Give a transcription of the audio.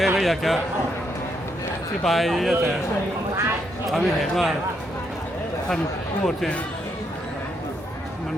ก็อยากจะ อธิบายเยอะแต่ ทำให้เห็นว่า ท่านพูดเนี่ย มัน